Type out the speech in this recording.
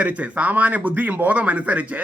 സാമാന്യ ബുദ്ധിയും ബോധം അനുസരിച്ച്.